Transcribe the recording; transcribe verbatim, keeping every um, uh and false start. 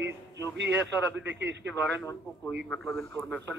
जो भी है सर, अभी देखिए इसके बारे में हमको कोई मतलब इन्फॉर्मेशन।